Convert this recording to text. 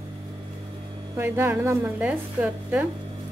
അപ്പോൾ ഇതാണ് നമ്മളുടെ സ്കേർട്ട്.